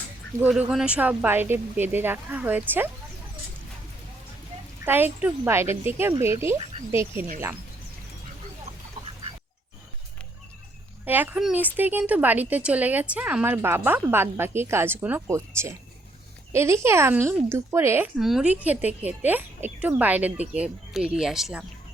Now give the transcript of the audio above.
গরুগুলো সব বাইরে বেঁধে রাখা হয়েছে, তাই একটু বাইরের দিকে বেরিয়ে দেখে নিলাম। এখন মিস্ত্রি কিন্তু বাড়িতে চলে গেছে, আমার বাবা বাদবাকি কাজগুলো করছে। এদিকে আমি দুপুরে মুড়ি খেতে খেতে একটু বাইরের দিকে বেরিয়ে আসলাম।